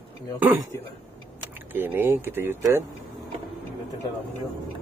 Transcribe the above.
Ni okey sikit lah. Okey, ni kita U-turn. Kita tak lama juga.